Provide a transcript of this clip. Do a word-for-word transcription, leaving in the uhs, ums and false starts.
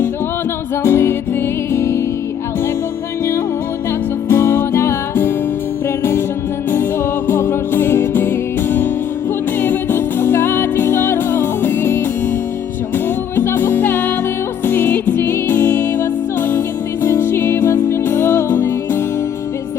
Тоном залитий, але кохання у таксофонах приречене недовго прожити. Куди ведуть строкаті дороги? Чому ви заблукали у світі? Вас сотні, тисячі, вас мільйони. Від